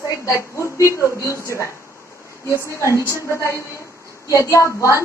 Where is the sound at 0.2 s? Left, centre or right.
Left.